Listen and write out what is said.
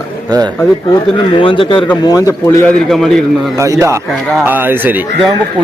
അത് പോത്തിന് മോഞ്ചക്കാരുടെ മോഞ്ച പൊളിയാതിരിക്കാൻ വേണ്ടി ഇടുന്നതാണ്. ഇതാ, അത് ശരി. ഇതാകുമ്പോ.